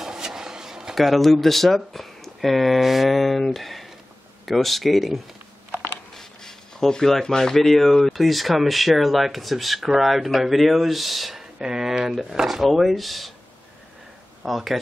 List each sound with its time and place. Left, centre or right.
0.0 s a sound: centre
0.9 s speech: centre
14.4 s speech: centre